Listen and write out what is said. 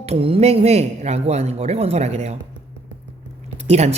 동맹회라고 하는 거를 건설하게 돼요. 이 단체.